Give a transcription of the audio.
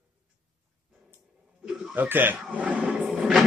Okay.